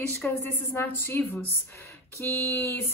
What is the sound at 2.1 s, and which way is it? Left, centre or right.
Speech, left.